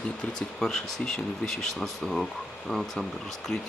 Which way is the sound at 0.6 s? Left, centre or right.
Centre.